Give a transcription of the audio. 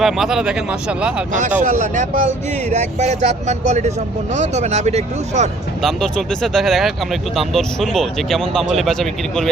ভাই মাথাটা দেখেন মাশাআল্লাহ, আর কানটাও মাশাআল্লাহ, নেপাল গির একবারে জাতমান কোয়ালিটি সম্পন্ন, তবে নাভিটা একটু শর্ট। দাম দর চলতেছে, দেখা দেখা আমরা একটু দাম দর শুনবো যে কেমন দাম হলে বেচা বিক্রি করবে।